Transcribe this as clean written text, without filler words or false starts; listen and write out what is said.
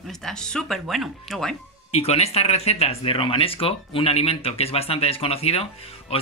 Está súper bueno, qué guay. Y con estas recetas de romanesco, un alimento que es bastante desconocido, os